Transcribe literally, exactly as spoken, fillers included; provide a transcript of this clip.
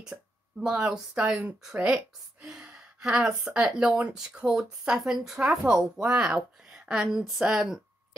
Milestone Trips has uh, launched called Seven Travel. Wow. And um,